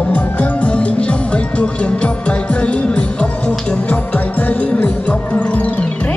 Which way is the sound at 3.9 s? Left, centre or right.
Left.